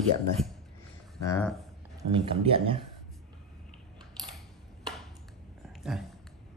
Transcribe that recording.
Điện đây. Đó, mình cắm điện nhé. Đây.